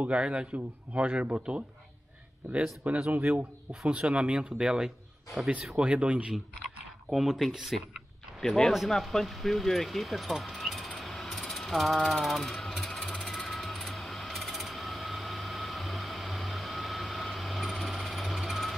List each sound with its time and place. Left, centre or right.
0.0 s a man's voice: centre; by 3.9 s right
3.9 s a man's voice: centre
5.8 s a man's voice: right
7.1 s speech: centre
8.4 s speech: centre
11.0 s jackhammer: centre
13.3 s a sound: centre